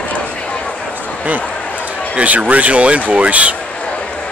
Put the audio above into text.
Here's your original invoice.